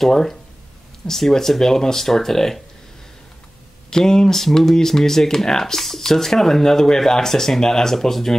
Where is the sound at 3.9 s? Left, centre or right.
Left.